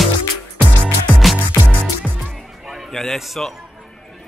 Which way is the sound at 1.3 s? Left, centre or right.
Right.